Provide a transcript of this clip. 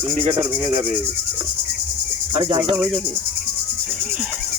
Indicator ভেঙে যাবে। আরে জায়গা হয়ে যাবে।